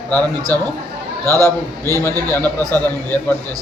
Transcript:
ప్రారంభించాము. దాదాపు 1000 మందికి అన్నప్రసాదాలను ఏర్పాటు చేశాము.